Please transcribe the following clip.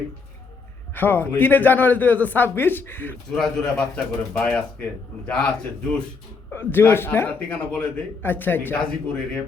হ্যাঁ, 3 জানুয়ারি 2026। জোড়া জোড়া বাচ্চা করে ভাই, আজকে যা আছে জুস। জোশ না? আপনার ঠিকানা বলে দেই। আচ্ছা। গাজীপুর এরিয়া।